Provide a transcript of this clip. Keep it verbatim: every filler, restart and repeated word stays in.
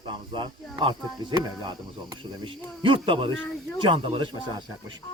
Toprağımızlar artık bizim evladımız olmuştur demiş. Yurtta barış, canda barış meselesi yapmış.